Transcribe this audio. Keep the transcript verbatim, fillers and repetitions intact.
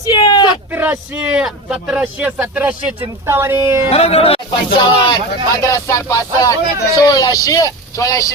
सतराशे, सतराशे, सतराशे चिंतामणी. पंचावन्न, पंधरा, साठ, पासष्ट, सोळाशे, सोळाशे.